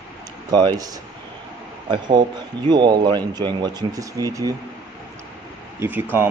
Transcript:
Guys, I hope you all are enjoying watching this video. If you come